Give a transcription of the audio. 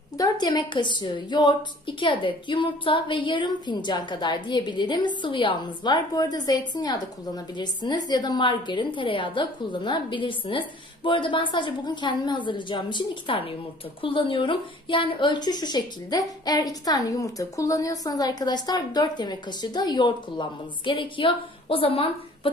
4 yemek kaşığı yoğurt, 2 adet yumurta ve yarım fincan kadar diyebilirim sıvı yağımız var. Bu arada zeytinyağı da kullanabilirsiniz ya da margarin, tereyağı da kullanabilirsiniz. Bu arada ben sadece bugün kendime hazırlayacağım için 2 tane yumurta kullanıyorum. Yani ölçü şu şekilde. Eğer 2 tane yumurta kullanıyorsanız arkadaşlar 4 yemek kaşığı da yoğurt kullanmanız gerekiyor. O zaman